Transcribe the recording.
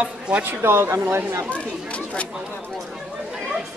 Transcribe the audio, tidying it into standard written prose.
Watch your dog. I'm going to let him out to pee. Just drank all that water.